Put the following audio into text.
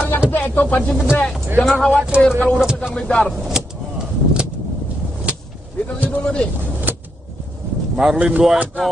Yang gede itu pancing gede. Jangan khawatir kalau udah pegang leader. Leadernya dulu nih. Marlin 2 ekor.